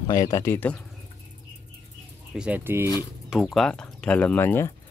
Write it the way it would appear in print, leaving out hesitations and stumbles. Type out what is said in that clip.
Kayak tadi itu bisa dibuka dalamannya.